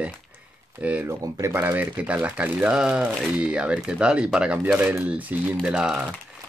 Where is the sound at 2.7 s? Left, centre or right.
Centre.